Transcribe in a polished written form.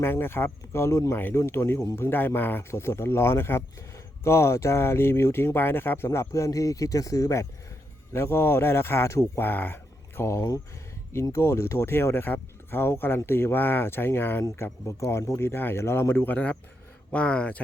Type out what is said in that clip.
Max นะครับ ก็รุ่นใหม่รุ่นตัวนี้ผมเพิ่งได้มาสดๆร้อนๆนะครับ ก็จะรีวิวทิ้งไว้นะครับสำหรับเพื่อนที่คิดจะซื้อแบต แล้วก็ได้ราคาถูกกว่าของ Ingco หรือ Total นะครับเขาการันตีว่าใช้งานกับอุปกรณ์พวกนี้ได้ เดี๋ยวเรามาดูกันนะครับ ว่าใช้